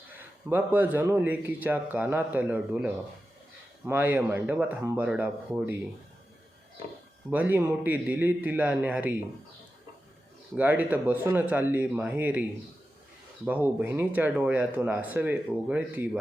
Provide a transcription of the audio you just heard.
बाप जणू लेकीच्या कानातलं डुल, माय मंडपात हंबरडा फोडी. भली मोठी दिली तिला न्याहारी, गाडीत बसून चालली माहेरी. भाऊ बहिणीच्या डोळ्यातून आसवे ओघळती.